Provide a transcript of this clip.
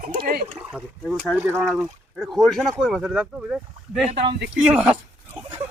এই। আচ্ছা, এগুলো সাইড দিয়ে, কারণ একদম এটা খোলছে না। কই মাছ এটা? দেখ তো বুঝলে। কি মাছ?